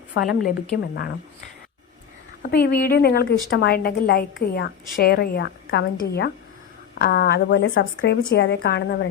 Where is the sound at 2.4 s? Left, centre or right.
Left.